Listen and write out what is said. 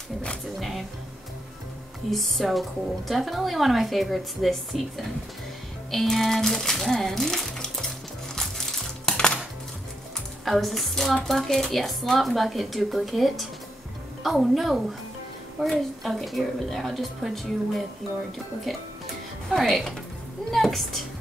I think that's his name. He's so cool. Definitely one of my favorites this season. And then, oh, is this Slop Bucket? Yeah, Slop Bucket duplicate. Oh no! Where is, okay, you're over there. I'll just put you with your duplicate. All right, next.